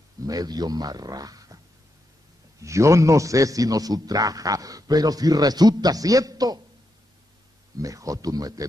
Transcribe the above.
Medio marraja. Yo no sé si nos ultraja, pero si resulta cierto, mejor tú no estés.